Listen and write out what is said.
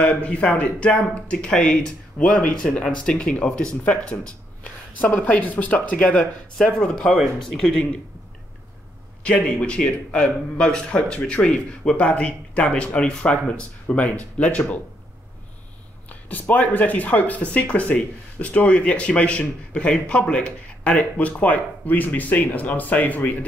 He found it damp, decayed, worm-eaten and stinking of disinfectant. Some of the pages were stuck together. Several of the poems, including Jenny, which he had most hoped to retrieve, were badly damaged and only fragments remained legible. Despite Rossetti's hopes for secrecy, the story of the exhumation became public, and it was quite reasonably seen as an unsavoury and